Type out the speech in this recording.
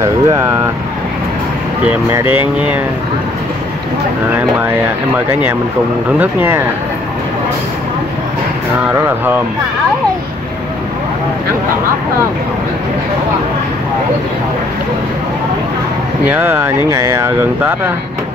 Thử chè mè đen nha. Em mời cả nhà mình cùng thưởng thức nha. Rất là thơm. Ăn cỏ thơm. Nhớ những ngày gần Tết á.